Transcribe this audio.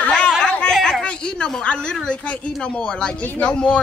I can't eat no more. I literally can't eat no more. Like, it's no more.